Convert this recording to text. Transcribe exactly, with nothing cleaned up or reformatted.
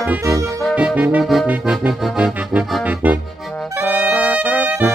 (no speech)